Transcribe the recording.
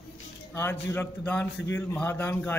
आज रक्तदान शिविर महादान का।